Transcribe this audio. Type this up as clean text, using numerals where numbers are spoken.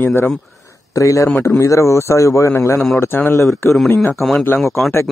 இயந்திரம், ட்ரெய்லர் மற்றும் இதர விவசாய உபகரணங்களை நம்மளோட சேனலில் விற்க விரும்புனீங்கன்னா கமெண்ட்டில் உங்கள் கான்டாக்ட்.